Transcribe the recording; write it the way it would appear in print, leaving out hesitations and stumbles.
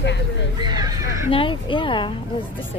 No, yeah, was this.